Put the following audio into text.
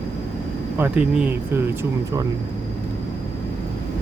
ว่าที่นี่คือชุมชน